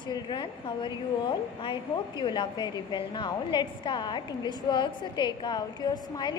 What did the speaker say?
Children, how are you all? I hope you all are very well. Now let's start English work. So take out your smiley.